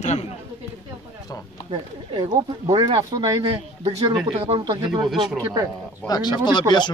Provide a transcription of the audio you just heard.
Τρίμηνο. Αυτό. Ναι, εγώ μπορεί αυτό να είναι, δεν ξέρουμε πότε θα πάρουμε το αρχαίο του ΚΕΠΕ. Εντάξει, αυτό θα πιέσουμε.